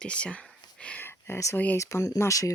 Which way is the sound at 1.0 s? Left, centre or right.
Left.